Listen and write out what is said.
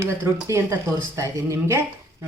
ಇವತ್ತು ರೊಟ್ಟಿ ಅಂತ ತೋರಿಸ್ತಾ ಇದ್ದೀನಿ ನಿಮಗೆ.